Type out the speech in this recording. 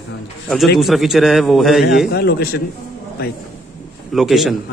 अब जो दूसरा फीचर है वो है ये आपका location bike. Location.